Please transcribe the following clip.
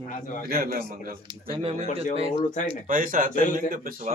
લે, લે, મંગાવ. તમે મૂક્યો તો પૈસા. ઓલું થાય ને. પૈસા હતા મેં કીધું પછી.